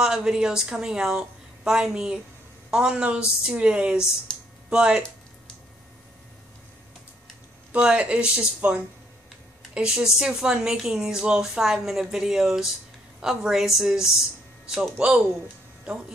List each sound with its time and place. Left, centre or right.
0.0 s speech: centre
7.7 s speech: centre